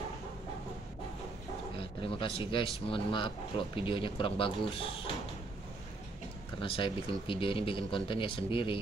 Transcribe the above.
Ya, terima kasih guys, mohon maaf kalau videonya kurang bagus, karena saya bikin video ini, bikin konten ya sendiri.